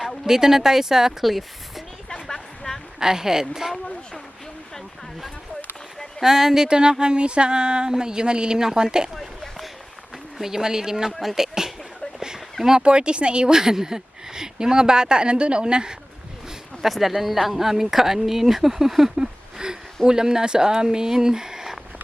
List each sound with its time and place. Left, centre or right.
0.3 s speech: centre
1.2 s speech: centre
2.2 s a sound: centre
3.0 s speech: centre
6.2 s speech: centre
9.1 s a sound: centre
10.3 s speech: centre
12.8 s speech: right
16.8 s speech: centre
19.1 s a sound: centre
20.1 s speech: centre